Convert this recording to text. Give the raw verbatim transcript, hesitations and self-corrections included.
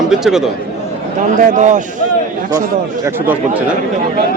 দিচ্ছে কত? দাম দেয় দশ, একশো দশ। একশো দশ বলছে না?